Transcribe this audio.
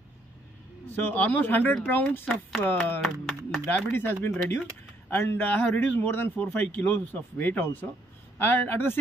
So almost 100 pounds of diabetes has been reduced, and I have reduced more than 4 or 5 kilos of weight also. And at the same